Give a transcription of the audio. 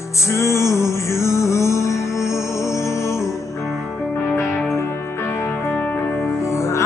To you.